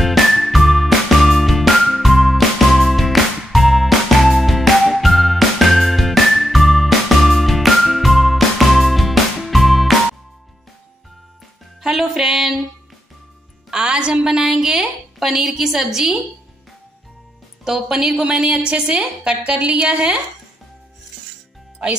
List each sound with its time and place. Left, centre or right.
0.0 s music: centre
11.8 s music: centre
13.7 s music: centre
14.5 s a sound: centre
17.6 s a woman's voice: centre
21.8 s a woman's voice: centre